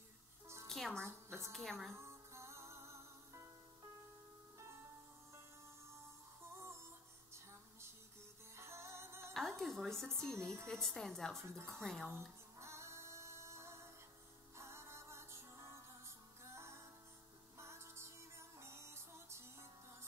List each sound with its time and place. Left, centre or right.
0.7 s music: centre
1.0 s a woman's voice: right
1.5 s a woman's voice: centre
2.0 s music: right
8.5 s music: right
9.3 s a sound: centre
10.4 s a woman's voice: centre
11.4 s a woman's voice: right
11.7 s a woman's voice: centre
12.5 s music: right